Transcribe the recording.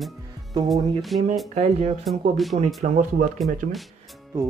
तो वो नहीं, इसलिए मैं काइल जैमिसन को अभी तो नहीं खिलाऊंगा शुरुआत के मैचों में। तो।